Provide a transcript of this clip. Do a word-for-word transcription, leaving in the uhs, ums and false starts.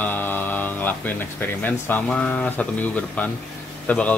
Ngelakuin eksperimen selama satu minggu ke depan. Kita bakal